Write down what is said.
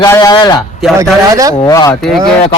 ગાડે આવેલા. તે અત્યારે ઓવા, તે કે.